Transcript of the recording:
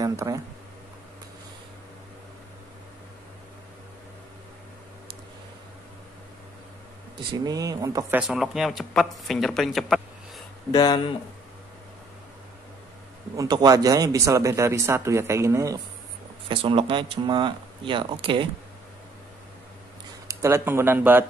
Centernya. Di sini untuk face unlocknya cepat, fingerprint cepat, dan untuk wajahnya bisa lebih dari satu ya, kayak gini face unlocknya cuma ya oke. Kita lihat penggunaan.